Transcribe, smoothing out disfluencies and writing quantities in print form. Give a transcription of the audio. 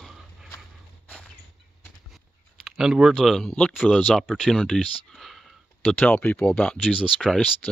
And we're to look for those opportunities to tell people about Jesus Christ.